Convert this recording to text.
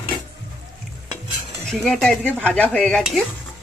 ঝিঙেটা এদিকে ভাজা হয়ে গেছে।